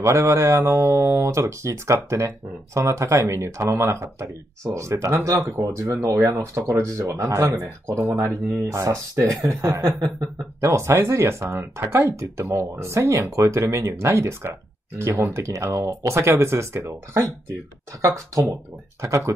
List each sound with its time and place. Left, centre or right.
0.0 s speech: right